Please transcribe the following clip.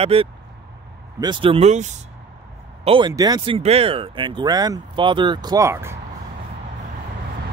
Rabbit, Mr. Moose, oh, and Dancing Bear and Grandfather Clock.